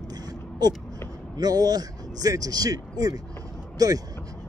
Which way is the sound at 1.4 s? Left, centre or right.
Right.